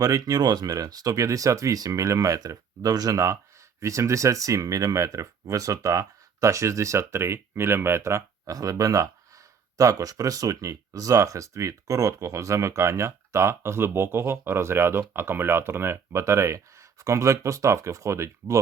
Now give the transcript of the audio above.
Габаритні розміри 158 мм довжина, 87 мм висота та 63 мм глибина. Також присутній захист від короткого замикання та глибокого розряду акумуляторної батареї. В комплект поставки входить блок.